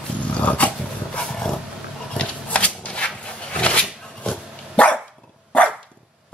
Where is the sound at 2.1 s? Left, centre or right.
Left.